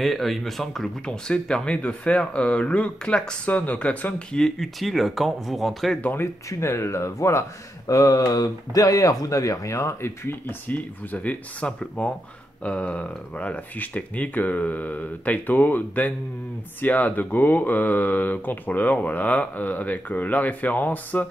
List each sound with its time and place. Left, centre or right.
0.0 s speech: centre
4.4 s speech: centre
5.9 s speech: left
6.6 s speech: left
10.7 s speech: left